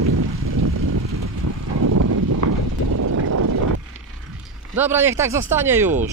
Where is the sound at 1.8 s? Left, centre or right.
Right.